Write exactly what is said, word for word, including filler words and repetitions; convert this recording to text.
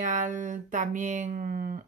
También